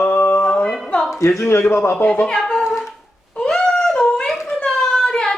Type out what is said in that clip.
너무 예뻐. 예준이 여기 봐봐. 아빠 봐봐. 예준이 아빠 봐봐. 우와, 너무 예쁘다. 우리.